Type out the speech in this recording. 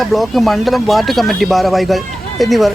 Block, മണ്ഡലം, ward committee ഭാരവാഹികൾ എന്നിവർ.